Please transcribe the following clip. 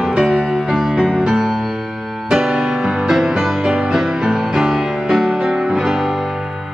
(no speech)